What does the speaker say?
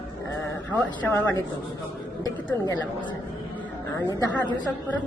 हवा शेवाळवाडीतून तिथून गेला प्रसाद आणि 10 दिवसात परत.